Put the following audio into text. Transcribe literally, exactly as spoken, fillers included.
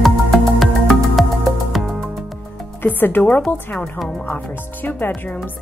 This adorable townhome offers two bedrooms.